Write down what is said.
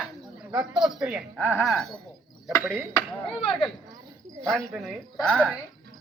நத்தாஸ்திரியன். எப்படி? மூவர்கள். சந்தனு.